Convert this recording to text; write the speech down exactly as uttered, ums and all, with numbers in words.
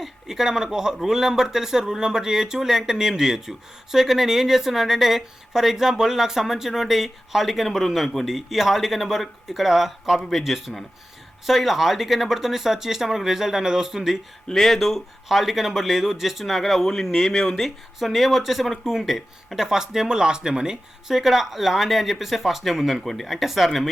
ఇక్కడ మనకు rule number తెలిస్తే రూల్ నెంబర్ చేయొచ్చు, లేదంటే నేమ్ చేయొచ్చు. సో ఇక్కడ నేను ఏం చేస్తున్నానంటే, ఫర్ ఎగ్జాంపుల్ నాకు సంబంధించినటువంటి hall ticket number ఉందనుకోండి, ఈ hall ticket number ఇక్కడ కాపీ పేస్ట్ చేస్తున్నాను. సో ఇలా హాల్ టికెట్ నెంబర్తో సెర్చ్ చేసినా మనకు రిజల్ట్ అనేది వస్తుంది. లేదు, hall ticket number లేదు, జస్ట్ నా దగ్గర ఓన్లీ నేమే ఉంది. సో నేమ్ వచ్చేసి మనకు టూ ఉంటాయి, అంటే first name last name అని. సో ఇక్కడ లాండే అని చెప్పేసి ఫస్ట్ నేమ్ ఉందనుకోండి, అంటే సర్ నేమ్.